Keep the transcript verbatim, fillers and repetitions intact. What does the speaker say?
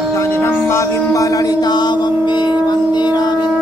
बिम्ब ललिता वन्दे।